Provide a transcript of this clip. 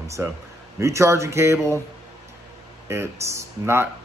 So new charging cable. It's not